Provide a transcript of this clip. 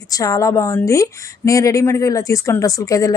చాలా బాగుంది. నేను రెడీమేడ్గా ఇలా తీసుకున్న డ్రెస్సులకి అయితే.